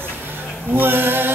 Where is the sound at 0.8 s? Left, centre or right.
Right.